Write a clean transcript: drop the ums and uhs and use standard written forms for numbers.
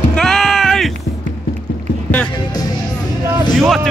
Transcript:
Nice!